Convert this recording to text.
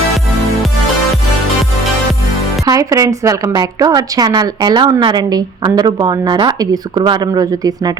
Hi friends, welcome back to our channel. ఎలా ఉన్నారండి? అందరూ బాగున్నారా? ఇది శుక్రవారం రోజు తీసిన.